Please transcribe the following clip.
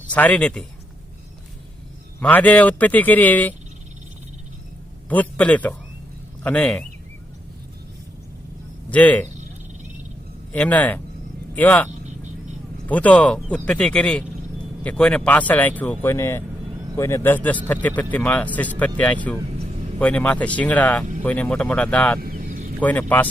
સારી નથી. મહાદેવે ઉત્પત્તિ કરી એવી ભૂત પ્રેતો અને જે એમના એવા ભૂતો ઉત્પત્તિ કરી કે કોઈને પાછળ આંખ્યું, કોઈને 10 10 ફત્તે ફત્તે શીશ ફત્તે આંખ્યું, કોઈને માથે શિંગડા, કોઈને મોટા મોટા દાંત, કોઈને પાછળ.